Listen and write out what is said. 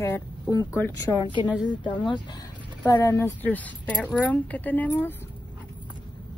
Un colchón que necesitamos para nuestro spare room que tenemos.